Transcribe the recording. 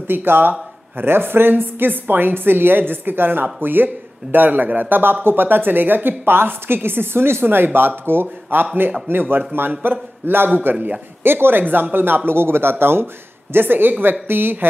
का रेफरेंस किस पॉइंट से लिया है जिसके कारण आपको ये डर लग रहा है। तब आपको पता चलेगा कि पास्ट की किसी सुनी सुनाई बात को आपने अपने वर्तमान पर लागू कर लिया। एक और एग्जाम्पल मैं आप लोगों को बताता हूं। जैसे एक व्यक्ति है।